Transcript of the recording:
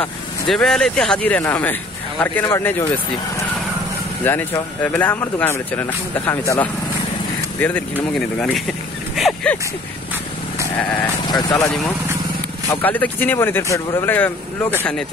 ଯେବେ ହେଲେ ଏତେ ହାଜିର ନା ଆମେ, ଆର୍ କେନ୍ ବାଟ ନାଇଁ ଯିମୁ ବେଶୀ। ଜାନିଛ, ବେଲେ ଆମର ଦୁକାନ ବେଲେ ଚଲେ ନା, ଦେଖାମି ଚାଲ। ଧୀରେ ଧୀରେ ଘିନମୁ କିନି ଦୁକାନ କେ। ଚାଲ ଯିମୁ। ଆଉ କାଲି ତ କିଛି ନାଇଁ ବନେଇଥିଲେ ଫେର୍ ବେଲେ ଲୋକ୍ ଏଖାନେ।